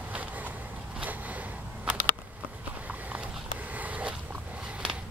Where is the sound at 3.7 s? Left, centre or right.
Right.